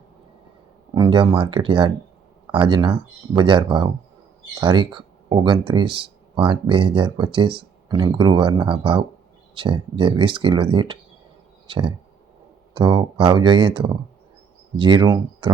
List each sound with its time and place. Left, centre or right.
0.9 s speech: centre